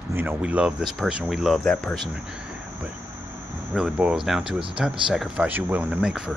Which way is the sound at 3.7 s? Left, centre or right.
Centre.